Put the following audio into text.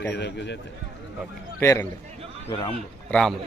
Okay. పేరండి? రాముడు. రాముడు.